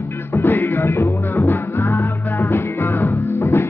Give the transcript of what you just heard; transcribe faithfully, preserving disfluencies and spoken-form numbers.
Digas una palabra más.